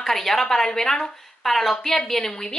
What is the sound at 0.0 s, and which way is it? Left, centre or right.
A woman's voice, centre.